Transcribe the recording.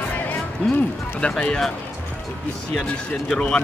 Ada kayak isian-isian jeroan.